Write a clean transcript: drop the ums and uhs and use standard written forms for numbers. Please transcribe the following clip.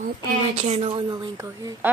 Put my channel in the link over here.